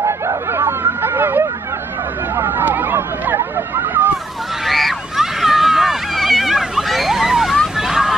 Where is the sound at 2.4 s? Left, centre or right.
Right.